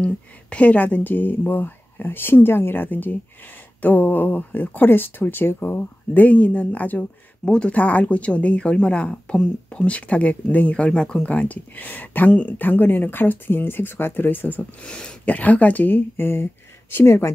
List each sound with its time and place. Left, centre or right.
0.0 s speech: left
5.8 s speech: left; by 11.2 s centre
11.2 s speech: left
14.8 s speech: centre
15.2 s speech: left
16.9 s speech: left